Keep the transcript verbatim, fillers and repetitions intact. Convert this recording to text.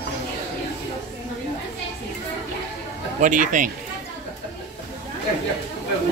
What do you think?